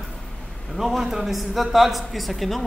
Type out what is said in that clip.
Eu não vou entrar nesses detalhes, porque isso aqui não